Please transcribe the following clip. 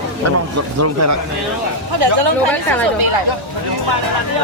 အဲ့မှာဇလုံးခဲလိုက် ဟုတ်တယ်ဇလုံးခဲလိုက်ပေးလိုက်။